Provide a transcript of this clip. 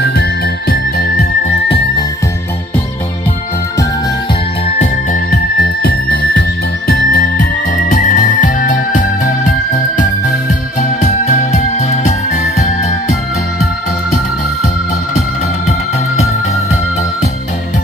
(no speech)